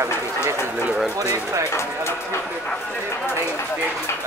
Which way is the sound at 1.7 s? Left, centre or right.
Left.